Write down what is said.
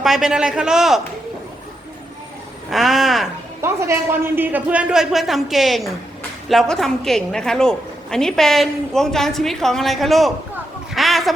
ไปเป็นอะไรคะลูก ต้องแสดงความยินดีกับเพื่อนด้วยเพื่อนทำเก่ง เราก็ทำเก่งนะคะลูก อันนี้เป็นวงจรชีวิตของอะไรคะลูก